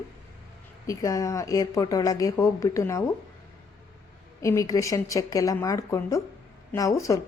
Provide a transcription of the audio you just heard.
ಈಗ ಏರ್ಪೋರ್ಟ್ ಒಳಗೆ ಹೋಗ್ಬಿಟ್ಟು ನಾವು ಇಮಿಗ್ರೇಷನ್ ಚೆಕ್ ಎಲ್ಲ ಮಾಡಿಕೊಂಡು ನಾವು ಸ್ವಲ್ಪ.